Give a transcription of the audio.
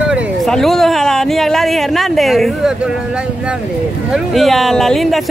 Saludos a la niña Gladys Hernández. Saludos a todos los Hernández. Saludos. Y a la linda.